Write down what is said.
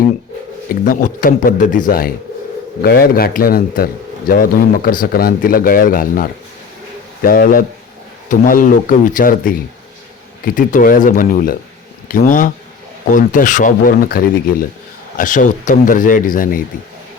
एकदम उत्तम पद्धतीचं आहे. गळ्यात घातल्यानंतर जेव्हा तुम्ही मकर संक्रांतीला गळ्यात घालणार, त्यावेळेला तुम्हाला लोक विचारतील किती तोळ्याचं बनवलं किंवा कोणत्या शॉपवरनं खरेदी केलं. अशा उत्तम दर्जाची डिझाईन आहे ती.